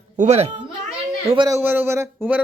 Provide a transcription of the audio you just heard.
उभं राह, उभं राह, उभं राह, उभं राह, उभं राह.